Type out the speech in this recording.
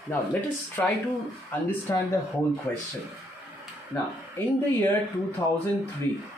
Now let us try to understand the whole question. Now in the year 2003,